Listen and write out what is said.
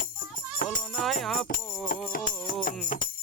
হলো না আপন।